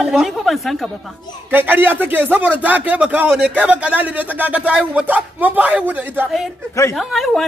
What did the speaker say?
Ni fa ban san ka ba fa. Kai, ƙarya take, saboda ta kai bakaho ne, kai baka lalibe ta kaga ta haihu ba, ta mun ba haihu da ita. Kai. Dan haihuwa.